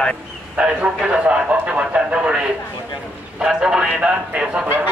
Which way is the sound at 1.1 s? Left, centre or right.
Right.